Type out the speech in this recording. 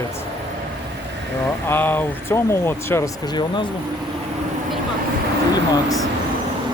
А в цьому, от ще раз скажи його назву. Фільмакс. Фільмакс.